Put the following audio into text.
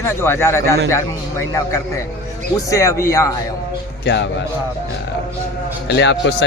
ना, जो हजार हजार रुपया हर महीना करते हैं, उससे अभी यहाँ आया हूँ। क्या बात है। चलिए आपको।